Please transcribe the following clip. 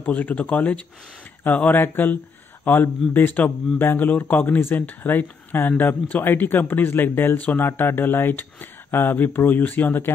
Opposite to the college, Oracle, all based off Bangalore, Cognizant, right? And so IT companies like Dell, Sonata, Deloitte, Wipro, you see on the